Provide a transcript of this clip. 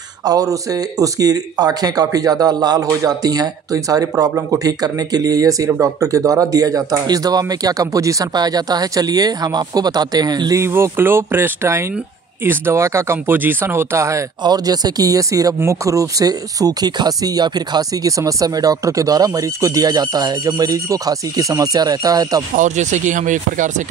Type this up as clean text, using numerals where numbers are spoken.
और उसे उसकी आंखें काफ़ी ज़्यादा लाल हो जाती हैं। तो इन सारी प्रॉब्लम को ठीक करने के लिए यह सिरप डॉक्टर के द्वारा दिया जाता है। इस दवा में क्या कंपोजिशन पाया जाता है, चलिए हम आपको बताते हैं। लीवोक्लोप्रेस्टाइन इस दवा का कंपोजिशन होता है। और जैसे कि ये सिरप मुख्य रूप से सूखी खांसी या फिर खांसी की समस्या में डॉक्टर के द्वारा मरीज को दिया जाता है, जब मरीज को खांसी की समस्या रहता है तब। और जैसे कि हम एक प्रकार से